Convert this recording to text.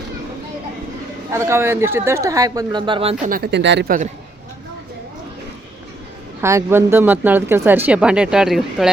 ಅದಕ್ಕೆ ಅವ ಒಂದಿಷ್ಟು ಇದ್ದಷ್ಟು ಹಾಕಿ ಬಂದ್ಬಿಡೋಣ ಬರ್ವಾ ಅಂತ ಅನ್ನಕತ್ತೀನಿ ರೀ ಅರಿಪಾಗ್ರಿ. ಹಾಕಿ ಬಂದು ಮತ್ತು ನಾಳ್ದ ಕೆಲಸ ಅರ್ಶಿ ಬಾಂಡೆ ಇಟ್ಟಾಡ್ರಿ ತೊಳೆ.